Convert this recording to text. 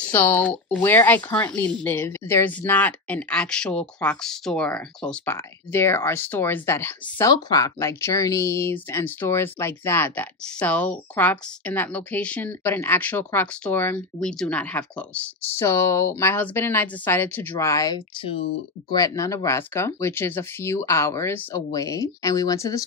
So where I currently live, there's not an actual Crocs store close by. There are stores that sell Crocs, like Journeys and stores like that that sell Crocs in that location, but an actual Crocs store, we do not have close. So my husband and I decided to drive to Gretna, Nebraska, which is a few hours away. And we went to this